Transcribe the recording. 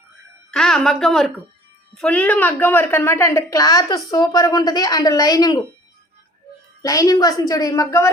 మగ్గం work, full మగ్గం work అనమాట. అండ్ క్లాత్ సూపర్గా ఉంటుంది. అండ్ లైనింగ్ వస్తుంది చూడు. ఈ మగ్గం వర్క్.